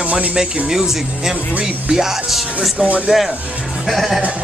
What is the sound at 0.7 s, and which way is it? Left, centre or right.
Speech, centre.